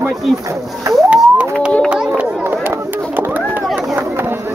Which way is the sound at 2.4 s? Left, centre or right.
Right.